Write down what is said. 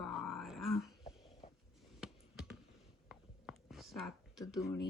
12۔ 7 Dhoni.